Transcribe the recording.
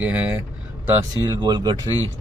हैं तहसील गोलगठरी।